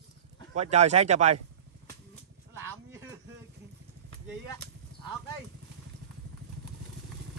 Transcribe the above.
Quá trời sáng cho bay. Làm như gì á? Ọt đi.